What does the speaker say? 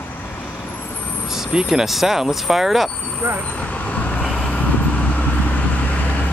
Speaking of sound, let's fire it up. Right.